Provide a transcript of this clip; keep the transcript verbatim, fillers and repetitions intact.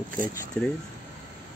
Cat treze.